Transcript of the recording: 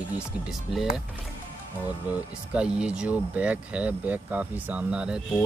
की इसकी डिस्प्ले है और इसका ये जो बैक है, बैक काफ़ी शानदार है।